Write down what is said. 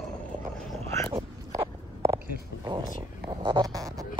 Careful.